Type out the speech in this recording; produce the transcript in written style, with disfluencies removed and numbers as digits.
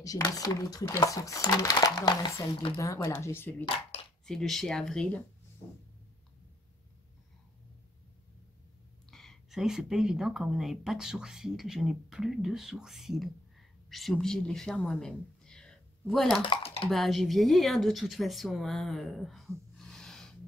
J'ai laissé des trucs à sourcils dans la salle de bain. Voilà, j'ai celui-là. C'est de chez Avril. Vous savez, c'est pas évident quand vous n'avez pas de sourcils. Je n'ai plus de sourcils. Je suis obligée de les faire moi-même. Voilà. Bah, j'ai vieilli, hein, de toute façon. Hein.